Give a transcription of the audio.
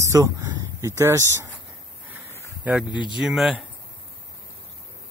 I też, jak widzimy,